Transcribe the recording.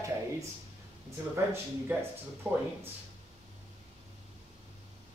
Decades until eventually you get to the point.